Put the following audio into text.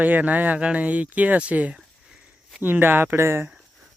એને અહીંયા કણે એ કહે છે ઈંડા આપણે.